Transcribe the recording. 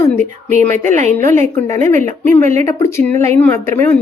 ఉంది. మేమైతే లైన్లో లేకుండానే వెళ్ళాం. మేము వెళ్ళేటప్పుడు చిన్న లైన్ మాత్రమే ఉంది.